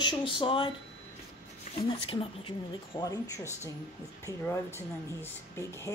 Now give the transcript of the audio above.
Side, and that's come up looking really quite interesting with Peter Overton and his big head.